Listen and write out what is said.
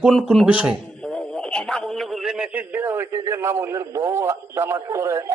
কোন কোন বিষয়ে? মামুনের মেসেজ দেওয়া হয়েছে যে মামুনের বউ জামাত করে।